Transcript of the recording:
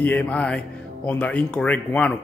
on the incorrect one.